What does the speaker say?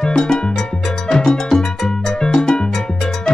(no speech)